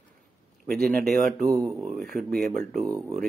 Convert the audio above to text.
Within a day or two, we should be able to